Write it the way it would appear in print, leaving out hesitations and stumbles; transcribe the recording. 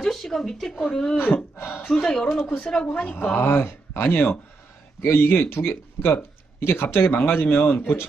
아저씨가 밑에 거를 둘 다 열어놓고 쓰라고 하니까. 아, 아니에요. 그러니까 이게 두 개, 그러니까 이게 갑자기 망가지면